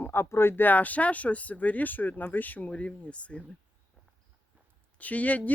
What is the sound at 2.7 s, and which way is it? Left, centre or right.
Speech, left.